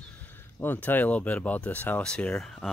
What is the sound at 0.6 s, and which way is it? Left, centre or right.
Speech, left.